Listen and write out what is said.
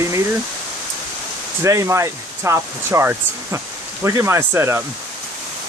Meter. Today might top the charts. Look at my setup.